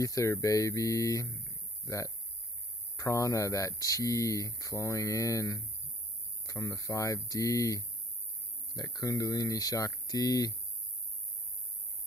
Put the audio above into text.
Ether, baby. That prana, that chi flowing in from the 5D, that Kundalini Shakti.